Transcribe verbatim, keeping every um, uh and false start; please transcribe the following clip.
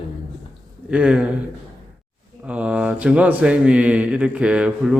예. 어, 정광 선생님이 이렇게 훌륭.